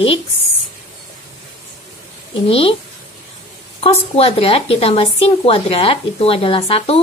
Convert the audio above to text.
X. Ini cos kuadrat ditambah sin kuadrat itu adalah 1.